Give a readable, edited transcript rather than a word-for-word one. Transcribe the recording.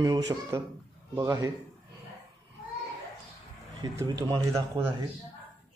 मिळू शकतं. बघा, हे तुम्ही तुम्हाला हे दाखवत आहे.